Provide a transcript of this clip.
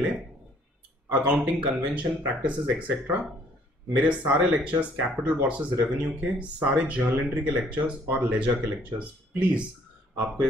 Accounting convention, practices etcetera. मेरे सारे lectures capital versus revenue के, सारे जर्नल एंट्री के लेक्चर्स और लेजर के लेक्चर्स, प्लीज आपको।